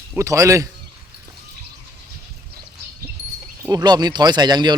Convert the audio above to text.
อู้ถอยเลย อู้รอบนี้ถอยใส่อย่างเดียว